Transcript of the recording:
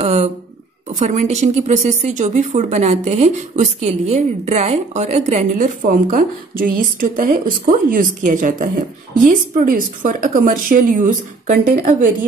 Fermentation की process से जो भी फूड बनाते हैं उसके लिए ड्राई और अ ग्रैनुलर फॉर्म का जो यीस्ट होता है उसको यूज किया जाता है। Yeast produced for a commercial use contain a very